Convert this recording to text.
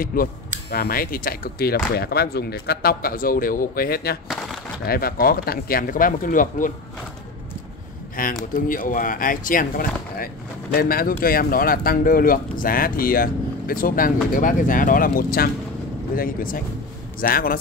Luôn. Và máy thì chạy cực kỳ là khỏe, các bác dùng để cắt tóc cạo râu đều ok hết nhá. Đấy, và có tặng kèm cho các bác một cái lược luôn. Hàng của thương hiệu iChen các bác này. Đấy. Lên mã giúp cho em đó là tăng đơ lược. Giá thì bên shop đang gửi tới bác cái giá đó là 100. Đưa ra cái quyển sách. Giá của nó.